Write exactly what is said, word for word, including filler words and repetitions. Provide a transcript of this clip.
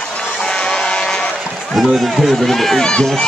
Another been carried by number eight, Jackson.